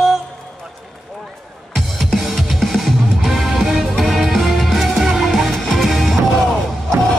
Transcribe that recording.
(no speech)